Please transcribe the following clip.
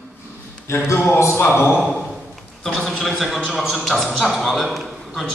Jak było słabo, to czasem się lekcja kończyła przed czasem. Rzadko, ale kończyła.